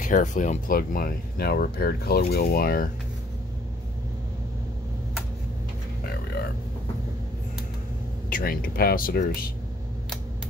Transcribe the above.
Carefully unplug my now repaired color wheel wire. There we are. Drain capacitors.